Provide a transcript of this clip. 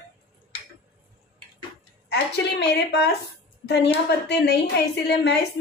actually मेरे पास धनिया पत्ते नहीं है, इसीलिए मैं इसमें